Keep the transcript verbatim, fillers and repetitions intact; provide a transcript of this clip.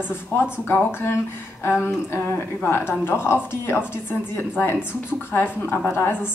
Vorzugaukeln, ähm, äh, über dann doch auf die, auf die zensierten Seiten zuzugreifen. Aber da ist es